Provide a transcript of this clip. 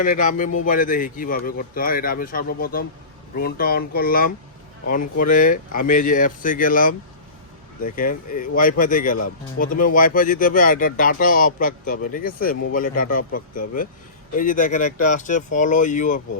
এটা আমি মোবাইলে দেখি কিভাবে করতে হয়। এটা আমি সর্বপ্রথম ড্রোনটা অন করলাম, অন করে আমি এই যে অ্যাপসে গেলাম, দেখেন ওয়াইফাইতে গেলাম। প্রথমে ওয়াইফাই যেতে হবে আর এটা ডাটা অফ রাখতে হবে, ঠিক আছে? মোবাইলে ডাটা অফ রাখতে হবে। এই যে দেখেন একটা আসছে ফলো ইউএফও।